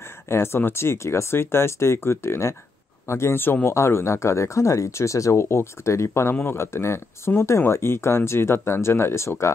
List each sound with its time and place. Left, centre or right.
0.0 s speech: left